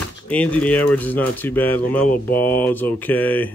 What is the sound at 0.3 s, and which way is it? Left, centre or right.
A man's voice, centre.